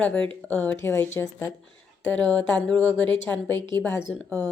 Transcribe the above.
वेळ ठेवायचे असतात. तर तांदूळ वगैरे छानपैकी भाजून.